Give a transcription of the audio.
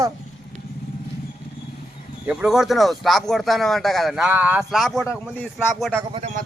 ఎప్పుడు కొడుతున్నావు? స్లాబ్ కొడతాను అంట కదా. నా ఆ స్లాబ్ కొట్టక ముందు ఈ స్లాబ్ కొట్టకపోతే.